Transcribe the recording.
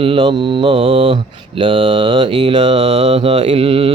ഇല്ലല്ലാഹ്, ലാ ഇലാഹ.